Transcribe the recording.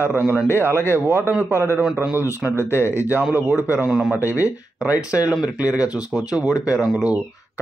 రంగులండి. అలాగే ఓటమి పాలైనటువంటి రంగులు చూసుకున్నట్లయితే ఈ జాములో ఓడిపోయే రంగులు అన్నమాట. ఇవి రైట్ సైడ్లో మీరు క్లియర్గా చూసుకోవచ్చు ఓడిపోయే రంగులు.